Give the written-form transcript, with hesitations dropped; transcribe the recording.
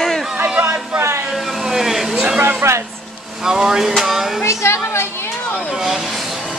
I brought friends. I brought friends. How are you guys? Pretty good. How about you?